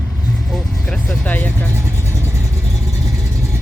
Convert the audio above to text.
О, красота яка.